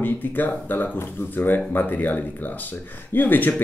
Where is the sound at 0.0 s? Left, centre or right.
Left.